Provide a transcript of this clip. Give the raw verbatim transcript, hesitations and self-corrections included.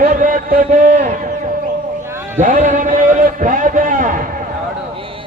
పోరాటము గౌరవనీయులు కాజా.